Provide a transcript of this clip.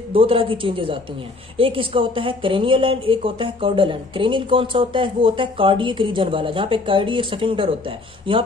दो तरह की चेंजेस आती हैं। एक इसका होता है क्रेनियल एंड, एक होता है caudal and. Cranial कौन सा होता है? वो होता है कार्डियक रीजन वाला, जहाँ पे कार्डियक स्फिंक्टर होता है। यहाँ।